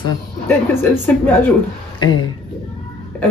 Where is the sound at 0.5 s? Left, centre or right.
Centre.